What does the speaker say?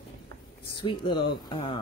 Sweet little